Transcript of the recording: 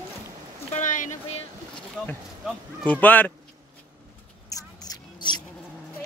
बड़ा है ना भैया। कूपर।